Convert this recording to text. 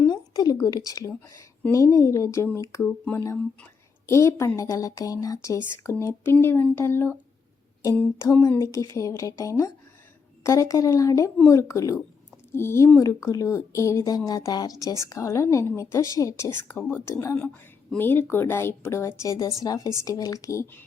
తెలుగు రుచులు. నేను ఈరోజు మీకు మనం ఏ పండగలకైనా చేసుకునే పిండి వంటల్లో ఎంతోమందికి ఫేవరెట్ అయిన కరకరలాడే మురుకులు. ఈ మురుకులు ఏ విధంగా తయారు చేసుకోవాలో నేను మీతో షేర్ చేసుకోబోతున్నాను. మీరు కూడా ఇప్పుడు వచ్చే దసరా ఫెస్టివల్కి